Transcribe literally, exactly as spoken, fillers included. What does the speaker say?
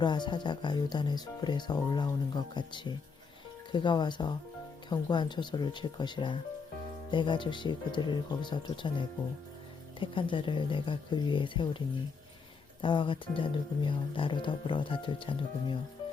보라, 사자가 요단의 수풀에서 올라오는 것 같이 그가 와서 견고한 처소를 칠 것이라. 내가 즉시 그들을 거기서 쫓아내고 택한 자를 내가 그 위에 세우리니 나와 같은 자 누구며 나로 더불어 다툴 자 누구며.